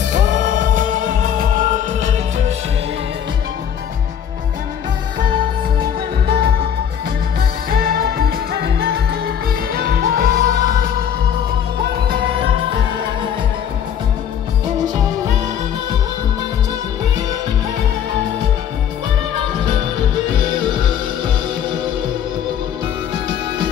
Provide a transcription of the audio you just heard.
One little to share. And I felt so in love with the girl who turned out to be a one little thing. And she'll never know how much I really care. What am I gonna do?